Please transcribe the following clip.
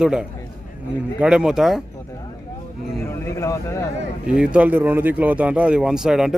గడే మోతా? ఇతలది రెండు దిక్కులు అవుతా అంట, అది వన్ సైడ్ అంటే.